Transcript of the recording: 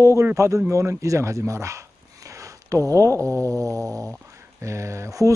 받은 묘는 이장하지 마라. 또.